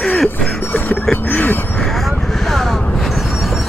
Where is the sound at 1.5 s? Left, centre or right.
Left.